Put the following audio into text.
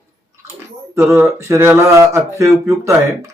तर शरीराला अतिशय उपयुक्त आहे.